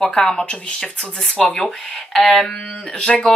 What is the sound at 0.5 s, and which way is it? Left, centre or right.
Speech, centre.